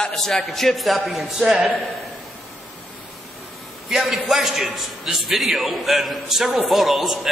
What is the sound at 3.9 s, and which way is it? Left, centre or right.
A man's voice, centre.